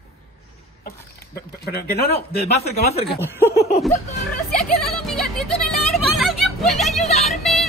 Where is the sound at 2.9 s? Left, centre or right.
Centre.